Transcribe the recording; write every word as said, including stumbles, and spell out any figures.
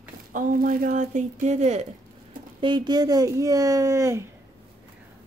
Oh my god, they did it. They did it. Yay.